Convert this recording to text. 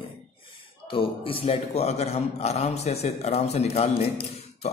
तो इस लेड को अगर हम आराम से ऐसे आराम से निकाल लें तो।